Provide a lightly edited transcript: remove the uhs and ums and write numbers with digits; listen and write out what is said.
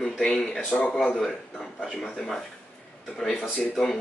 Não tem, é só calculadora na parte de matemática. Então pra mim facilitou muito.